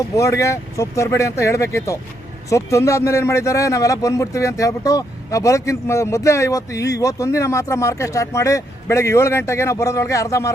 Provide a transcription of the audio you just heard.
ಬೋರ್ಡ್ಗೆ ಸೊಪ್ಪು ತರಬೇಡಿ ಅಂತ ಹೇಳಬೇಕಿತ್ತು. ಸೊಪ್ಪು ತಂದಾದ್ಮೇಲೆ ಏನು ಮಾಡಿದ್ದಾರೆ, ನಾವೆಲ್ಲ ಬಂದ್ಬಿಡ್ತೀವಿ ಅಂತ ಹೇಳ್ಬಿಟ್ಟು ನಾವು ಬರೋದಕ್ಕಿಂತ ಮೊದಲೇ ಇವತ್ತೊಂದಿನ ಮಾತ್ರ ಮಾರ್ಕೆಟ್ ಸ್ಟಾರ್ಟ್ ಮಾಡಿ ಬೆಳಗ್ಗೆ 7 ಗಂಟೆಗೆ ನಾವು ಬರೋದ್ರೊಳಗೆ ಅರ್ಧ ಮಾರ್ಕೆಟ್.